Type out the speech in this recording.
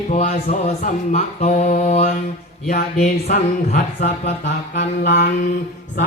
Upavāso sammato. Yadi saṅghassa pattakallaṃ,